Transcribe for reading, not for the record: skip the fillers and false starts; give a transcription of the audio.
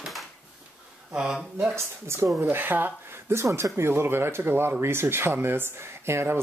Next, let's go over the hat. This one took me a little bit. I took a lot of research on this, and I was